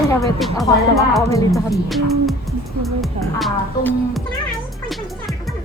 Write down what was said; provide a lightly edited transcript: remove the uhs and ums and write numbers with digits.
Diabetic ulcer mellitus ค่ะ ตรง